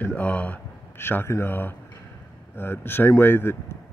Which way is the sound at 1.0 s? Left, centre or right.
Left.